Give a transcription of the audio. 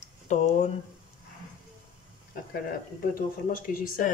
طون. هكا البيض والفرماج كيجي ساهل.